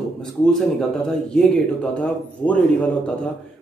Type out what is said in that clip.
मैं स्कूल से निकलता था, ये गेट होता था, वो रेडी वाला होता था।